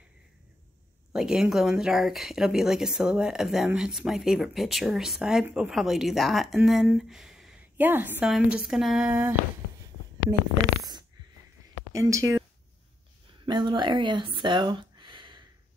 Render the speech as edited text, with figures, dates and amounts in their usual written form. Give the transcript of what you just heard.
Like in glow in the dark. It'll be like a silhouette of them. It's my favorite picture, so I will probably do that. And then, yeah, so I'm just gonna make this into my little area. So.